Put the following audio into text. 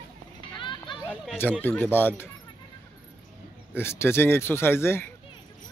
Jumping के बाद stretching exercise है।